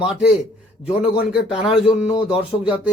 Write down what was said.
মাঠে জনগণকে টানার জন্য, দর্শক যাতে।